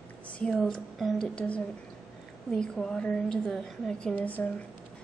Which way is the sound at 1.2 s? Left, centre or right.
Centre.